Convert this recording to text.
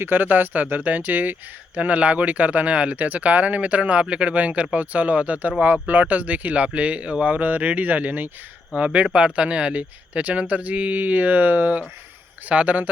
करत असतात तर त्यांना लागवडी करता नाही आले. त्याचं कारण आहे मित्रांनो, आपल्याकडे भयंकर पाऊस चालू होता, तर प्लॉटच देखील आपले वावरं रेडी झाले नाही, बेड पाडता नाही आले. त्याच्यानंतर जी साधारणतः.